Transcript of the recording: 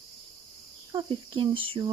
Hafif geniş yuva.